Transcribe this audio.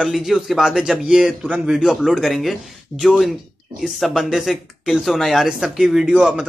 लीजिए। उसके बाद में जब ये तुरंत वीडियो अपलोड करेंगे, जो इस सब बंदे से किल्स होना यार, इस सब की वीडियो।